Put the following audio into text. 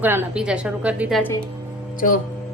છોકરાના પીઝા શરૂ કરી દીધા છે. જો.